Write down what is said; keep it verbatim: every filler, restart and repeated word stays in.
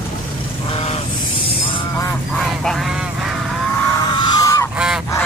Tapang.